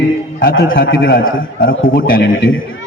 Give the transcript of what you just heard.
ছাত্রছাত্রীরা আছে তারা খুবই ট্যালেন্টেড।